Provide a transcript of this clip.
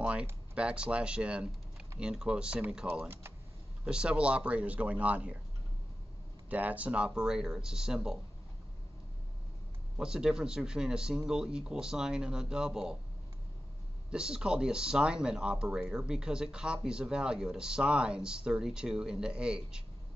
Point, backslash n, end quote, semicolon. There's several operators going on here. That's an operator, it's a symbol. What's the difference between a single equal sign and a double? This is called the assignment operator because it copies a value. It assigns 32 into age.